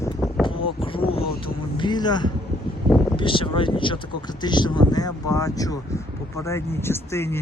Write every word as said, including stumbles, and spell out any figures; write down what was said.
По кругу автомобіля. Більше вроді нічого такого критичного не бачу. По передній частині.